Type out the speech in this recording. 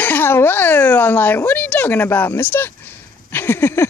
Whoa, I'm like, what are you talking about, mister?